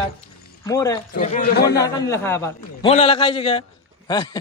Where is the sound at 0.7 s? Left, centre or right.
Centre.